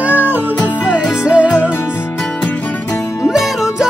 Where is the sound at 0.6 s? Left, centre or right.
Left.